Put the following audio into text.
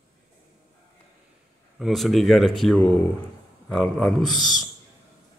Vamos ligar aqui a luz.